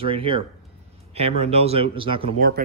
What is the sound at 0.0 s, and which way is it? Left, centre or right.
Speech, centre.